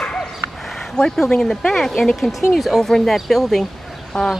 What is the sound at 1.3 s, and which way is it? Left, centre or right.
Speech, centre.